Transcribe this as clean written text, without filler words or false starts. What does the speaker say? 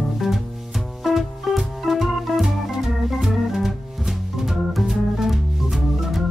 (no speech)